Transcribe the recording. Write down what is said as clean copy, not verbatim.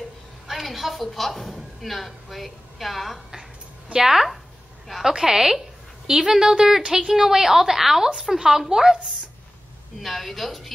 I'm in Hufflepuff. No, wait, yeah. Yeah? Yeah. Okay. Even though they're taking away all the owls from Hogwarts? No, those people.